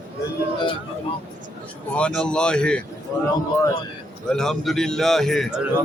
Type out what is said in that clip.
Subhanallahi. Velhamdülillahi.